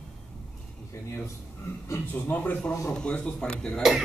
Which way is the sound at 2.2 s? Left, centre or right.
Left.